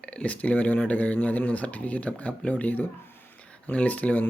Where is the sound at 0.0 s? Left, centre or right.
Left.